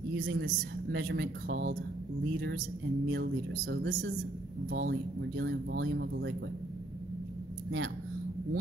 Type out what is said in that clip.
Using this measurement called liters and milliliters. So this is volume. We're dealing with volume of a liquid. Now,